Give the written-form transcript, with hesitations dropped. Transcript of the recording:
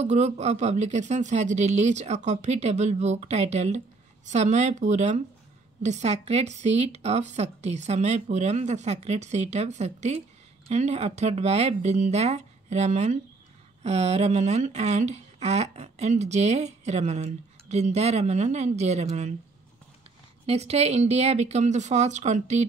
Group of Publications has released a coffee table book titled Samayapuram, the Sacred Seat of Shakti. Samayapuram, the Sacred Seat of Shakti, and authored by Brinda Ramanan and J. Ramanan. Brinda Ramanan and J. Ramanan. Next, India became the first country